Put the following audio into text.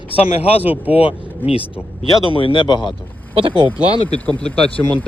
Саме газу по місту. Я думаю, небагато. Отакого плану під комплектацію.